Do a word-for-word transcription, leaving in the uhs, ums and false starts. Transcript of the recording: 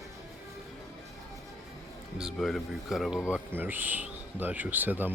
Biz böyle büyük araba bakmıyoruz. Daha çok sedan.